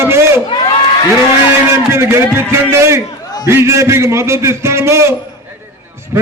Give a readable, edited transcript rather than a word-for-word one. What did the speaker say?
25 ఎంపీలు గెలిపించండి, బీజేపీకి మద్దతు ఇస్తాము.